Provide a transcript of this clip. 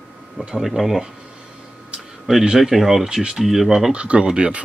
Wat had ik nou nog? Nee, die zekeringhoudertjes die waren ook gecorrodeerd.